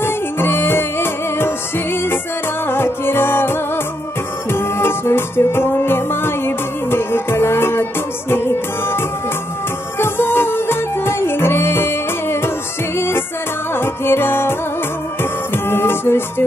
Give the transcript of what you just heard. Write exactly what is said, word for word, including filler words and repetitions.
E greu și sărac e rău, nici nu știu cum e mai bine că la toți. Că bogat e greu și sărac e rău, nici nu știu.